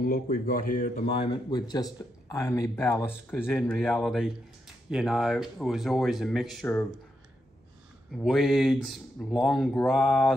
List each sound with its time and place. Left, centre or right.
0.0 s speech: left; by 6.9 s centre
8.1 s speech: centre